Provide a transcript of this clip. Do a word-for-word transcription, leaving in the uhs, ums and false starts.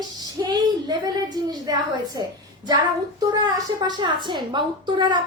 সেই লেভেলের জিনিস দেওয়া হয়েছে। যারা উত্তরার আশেপাশে আছেন বা উত্তরার।